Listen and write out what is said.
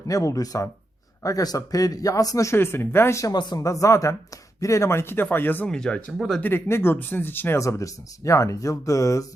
Ne bulduysan. Arkadaşlar P, ya aslında şöyle söyleyeyim. Venn şemasında zaten bir eleman iki defa yazılmayacağı için burada direkt ne gördüyseniz içine yazabilirsiniz. Yani yıldız.